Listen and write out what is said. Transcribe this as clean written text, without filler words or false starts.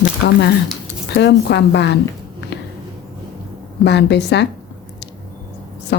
แล้วก็มาเพิ่มความบาน บานไปสัก